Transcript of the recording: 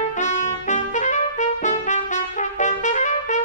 (no speech)